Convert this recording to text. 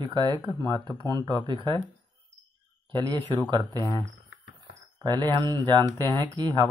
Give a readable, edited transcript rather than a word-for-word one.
का एक महत्वपूर्ण टॉपिक है। चलिए शुरू करते हैं। पहले हम जानते हैं कि हवा।